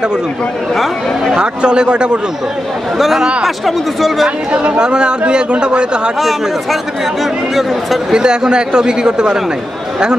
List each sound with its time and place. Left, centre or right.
1.3 s a man's voice: right
3.0 s speech: centre
4.5 s a man's voice: right
6.1 s speech: centre
8.1 s a man's voice: centre